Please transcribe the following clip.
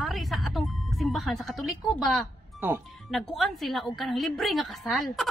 Ari sa atong simbahan sa Katoliko ba? Oh. Nagkuan sila og kanang libre nga kasal.